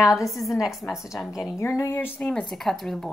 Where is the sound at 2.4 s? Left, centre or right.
Centre.